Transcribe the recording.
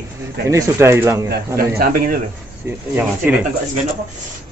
Ini sudah hilang ya. Nah, sudah di samping itu loh. Ya, Mas, sini. Tenggak sing apa?